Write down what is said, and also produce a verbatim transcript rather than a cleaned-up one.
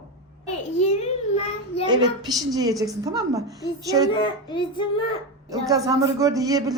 Yerim mi? Evet, pişince yiyeceksin, tamam mı? Şöyle Yüzümü, yüzümü. Ilgaz hamuru gördü, yiyebilir.